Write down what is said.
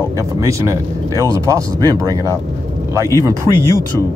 Information that the Elders Apostles been bringing out, like even pre-YouTube.